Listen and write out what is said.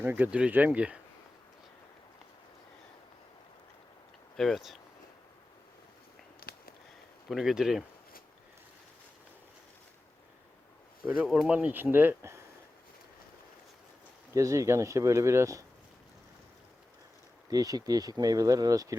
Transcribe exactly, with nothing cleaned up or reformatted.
Bunu götüreceğim ki. Evet. Bunu götüreyim. Böyle ormanın içinde gezerken işte böyle biraz değişik değişik meyveler rast.